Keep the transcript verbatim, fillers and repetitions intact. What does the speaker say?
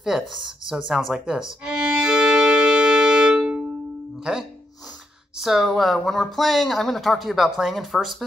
Fifths. So it sounds like this. Okay? So uh, when we're playing, I'm gonna talk to you about playing in first